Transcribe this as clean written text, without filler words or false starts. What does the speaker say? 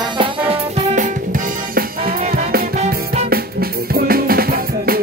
Foi numa praça de